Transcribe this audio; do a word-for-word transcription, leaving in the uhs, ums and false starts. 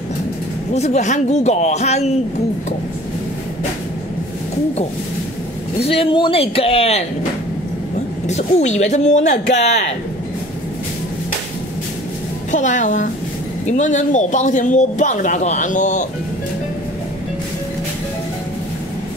不是不是韩 Google，韩 Google，Google，你是在摸那根？嗯，你是误以为在摸那根？破麦了吗？有没有人摸棒先摸棒的吧？搞按摩。